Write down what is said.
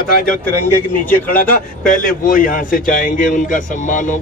था, जब तिरंगे के नीचे खड़ा था, पहले वो यहाँ से चाहेंगे उनका सम्मान हो।